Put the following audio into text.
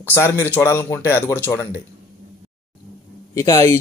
ఒకసారి మీరు చూడాలనుకుంటే అది కూడా చూడండి. ఇక ఈ